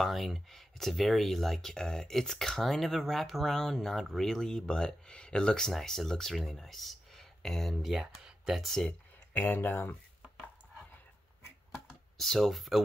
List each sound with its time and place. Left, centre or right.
0.0 s speech: centre
5.7 s speech: centre
7.9 s speech: centre
9.3 s speech: left
11.7 s computer keyboard: centre